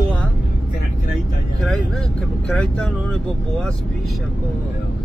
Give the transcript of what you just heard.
Boa. Krajta nějaká. Krajta, no, nebo boa spíš jako. Jo.